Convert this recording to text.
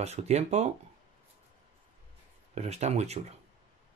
Su tiempo, pero está muy chulo.